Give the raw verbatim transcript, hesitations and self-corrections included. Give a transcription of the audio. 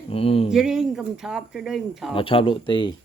ច្រៀងកំឆប់ស្ដីកំឆប់ មកឆប់លក់ទី។